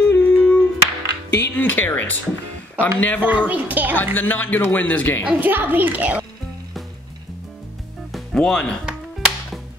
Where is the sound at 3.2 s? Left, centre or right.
Centre.